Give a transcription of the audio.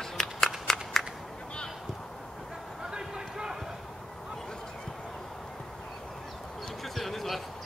Cut it on his left.